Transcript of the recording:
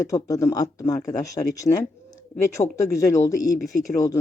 Topladım, attım arkadaşlar içine. Ve çok da güzel oldu. İyi bir fikir oldu.